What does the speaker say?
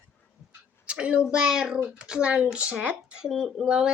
Ну, беру планшет.